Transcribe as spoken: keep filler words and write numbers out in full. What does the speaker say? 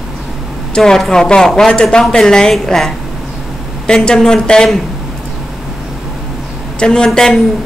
โจทย์เขาบอกว่าจะต้องเป็นเลขแหละ เป็นจำนวนเต็ม จำนวนเต็ม